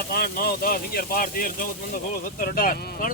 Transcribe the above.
8, 9, 10, 11, 12, 13, 14, 15, 16, 17, 18.